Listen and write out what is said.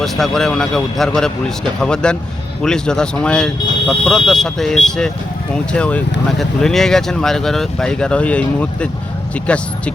ব্যবস্থা করে ওনাকে উদ্ধার করে পুলিশকে খবর দেন। পুলিশ যথাসময়ে তৎপরতার সাথে এসে পৌঁছে ওনাকে তুলে নিয়ে গেছেন। বাইক আরোহী এই মুহূর্তে।